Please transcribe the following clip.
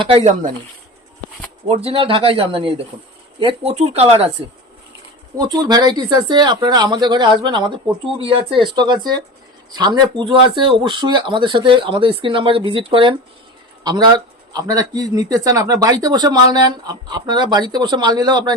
ঢাকাই জামদানি, অরিজিনাল ঢাকাই জামদানি। এই দেখুন, এর প্রচুর কালার আছে, প্রচুর ভ্যারাইটিস আছে। আপনারা আমাদের ঘরে আসবেন, আমাদের প্রচুর ইয়ে আছে, স্টক আছে। সামনে পুজো আছে, অবশ্যই আমাদের সাথে আমাদের স্ক্রিন নাম্বারে ভিজিট করেন। আপনারা কি নিতে চান, আপনারা বাড়িতে বসে মাল নেন। আপনারা বাড়িতে বসে মাল নিলেও আপনারা।